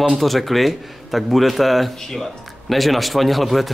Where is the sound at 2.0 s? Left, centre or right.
Centre.